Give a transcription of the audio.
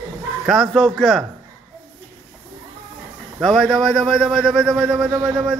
Концовка. Давай, давай, давай, давай, давай, давай, давай, давай, давай.